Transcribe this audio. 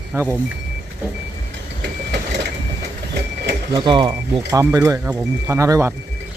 นะครับผม แล้วก็บวกปั๊มไปด้วยครับผม1,500 วัตต์